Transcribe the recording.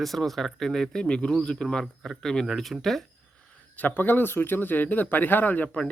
పరిశ్రమ కరెక్ట్ అయింది అయితే, మీ గురువులు చూపిన మార్గం కరెక్ట్గా మీరు నడుచుంటే చెప్పగల సూచనలు చేయండి, దాని పరిహారాలు చెప్పండి.